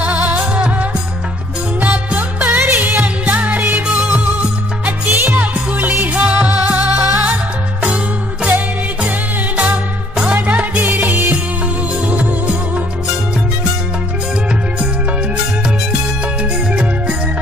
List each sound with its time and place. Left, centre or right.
0.0 s music: right
9.6 s music: right
10.8 s music: right